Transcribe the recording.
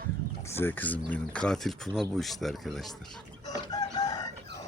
Güzel kızım benim. Katil puma bu işte arkadaşlar.